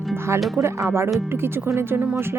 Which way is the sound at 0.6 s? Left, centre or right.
Right.